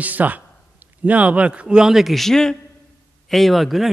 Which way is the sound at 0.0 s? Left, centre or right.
Centre.